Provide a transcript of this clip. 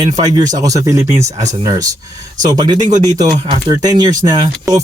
And 5 years ako sa Philippines as a nurse. So pagdating ko dito, after 10 years na, of